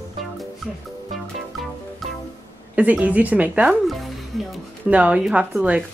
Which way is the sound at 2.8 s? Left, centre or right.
Centre.